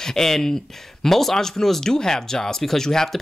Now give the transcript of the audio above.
And most entrepreneurs do have jobs because you have to